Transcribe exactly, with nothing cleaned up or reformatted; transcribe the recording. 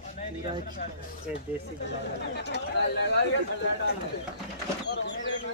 पूरा एक देसी जुगाड़।